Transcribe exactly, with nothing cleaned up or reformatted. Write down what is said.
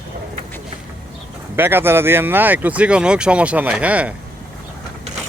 বেকা তারা দিয়েন না, একটু চিকন হোক, সমস্যা নাই। হ্যাঁ।